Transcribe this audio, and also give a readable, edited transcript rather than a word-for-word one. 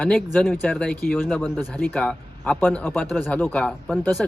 अनेक जण विचारताय की योजना बंद झाली का, आपण अपात्र झालो का? पण तसं.